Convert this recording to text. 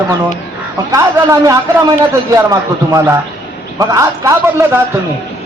म्हणून. मग काय झालं? आम्ही 11 महिन्याचा GR मागतो तुम्हाला, मग आज का बदलत आहात तुम्ही?